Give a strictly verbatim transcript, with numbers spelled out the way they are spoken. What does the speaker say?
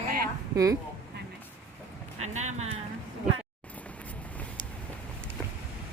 หืม หันหน้ามา